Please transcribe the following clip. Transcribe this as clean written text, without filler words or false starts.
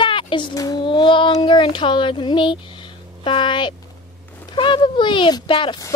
That is longer and taller than me by probably about a foot.